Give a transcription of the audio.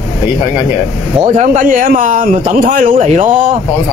你搶緊嘢，我搶緊嘢啊嘛，咪等差佬嚟咯。放手。